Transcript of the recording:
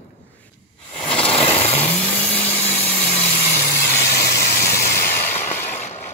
(no speech)